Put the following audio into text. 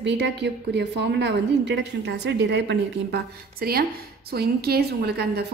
Beta கியூப்க்குரிய formula வந்து introduction கிளாஸில் drive பண்ணியிருக்கேன்ப்பா, சரியா? So in case உங்களுக்கு அந்த